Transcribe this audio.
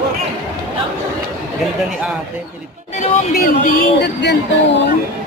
Ganda ni ate. Dalawang building, dat ganito.